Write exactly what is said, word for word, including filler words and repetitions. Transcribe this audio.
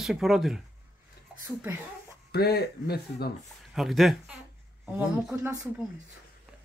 Se porodile? Super. Pre mesec dana. A gde? Ovamo kod nas u bolnicu.